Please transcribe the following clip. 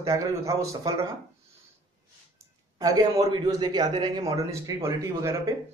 सत्याग्रह जो था वो सफल रहा। आगे हम और वीडियोस लेके आते रहेंगे modern history, polity वगैरह पे।